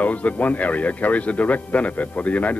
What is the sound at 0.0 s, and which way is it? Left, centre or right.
A man's voice, left.